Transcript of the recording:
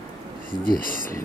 Здесь.